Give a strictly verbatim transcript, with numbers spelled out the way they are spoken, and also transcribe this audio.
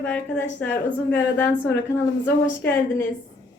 Arkadaşlar, uzun bir aradan sonra kanalımıza hoş geldiniz.